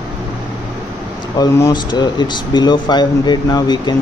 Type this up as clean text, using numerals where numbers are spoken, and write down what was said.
Almost it's below 500 now. We can